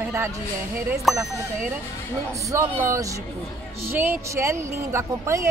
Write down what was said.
Verdade é Jerez de la Frontera, no zoológico. Gente, é lindo. Acompanhe.